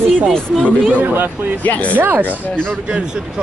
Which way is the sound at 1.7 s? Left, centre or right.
Left.